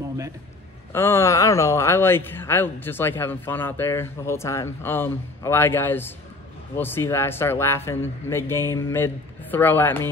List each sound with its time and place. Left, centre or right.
0.9 s speech: centre